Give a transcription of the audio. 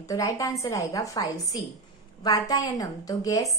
तो right answer आएगा 5C। वातायनम तो गैस।